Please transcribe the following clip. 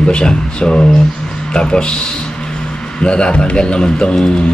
Ko siya. So, tapos natatanggal naman tong